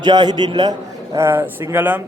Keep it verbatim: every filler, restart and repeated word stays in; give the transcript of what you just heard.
முஜாஹிதீனில் சிங்களம்.